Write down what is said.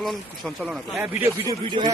সঞ্চালনা। হ্যাঁ, video, video, video.